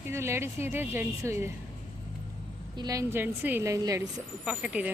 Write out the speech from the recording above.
ಇದು ಲೇಡೀಸು ಇದೆ, ಜೆಂಟ್ಸು ಇದೆ. ಈ ಲೈನ್ ಜೆಂಟ್ಸು, ಈ line ladies. Packet ಇದೆ.